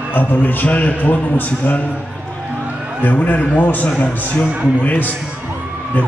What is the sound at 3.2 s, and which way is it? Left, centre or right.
A man's voice, left.